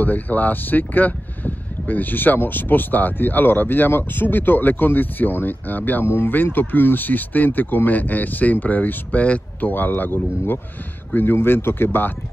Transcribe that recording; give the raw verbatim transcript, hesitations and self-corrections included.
Del Classic, quindi ci siamo spostati. Allora, vediamo subito le condizioni. Abbiamo un vento più insistente come è sempre rispetto al Lago Lungo, quindi un vento che batte.